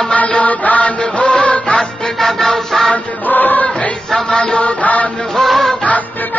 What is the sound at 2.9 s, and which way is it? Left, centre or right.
Music, left.